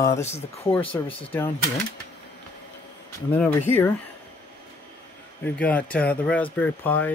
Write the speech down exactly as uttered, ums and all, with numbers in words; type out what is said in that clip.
Uh, this is the core services down here. And then over here, we've got uh, the Raspberry Pi.